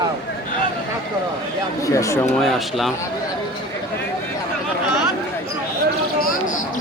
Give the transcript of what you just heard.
শেষ সময় আসলাম।